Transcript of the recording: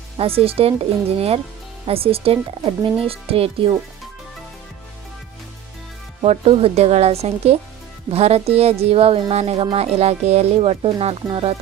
Assistant engineer, assistant administrative. ಒಟ್ಟು ಹುದ್ದೆಗಳ ಸಂಖ್ಯೆ: ಭಾರತೀಯ ಜೀವ ವಿಮಾ ನಿಗಮ ಇಲಾಖೆಯಲ್ಲಿ ಒಟ್ಟು 400.